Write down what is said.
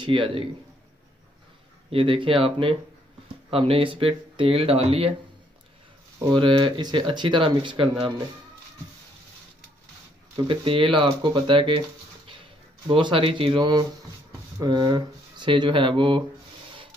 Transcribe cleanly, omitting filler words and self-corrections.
अच्छी आ जाएगी। ये देखें आपने, हमने इस पर तेल डाल लिया और इसे अच्छी तरह मिक्स करना है हमने, क्योंकि तेल आपको पता है कि बहुत सारी चीज़ों से जो है वो।